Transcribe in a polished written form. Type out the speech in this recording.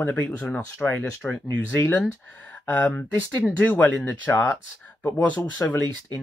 When the Beatles were in Australia stroke New Zealand. This didn't do well in the charts, but was also released in